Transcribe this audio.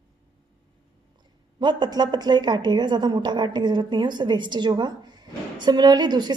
बहुत पतला पतला ही काटिएगा, ज़्यादा मोटा काटने की ज़रूरत नहीं है, उससे वेस्टेज होगा। सिमिलरली दूसरी।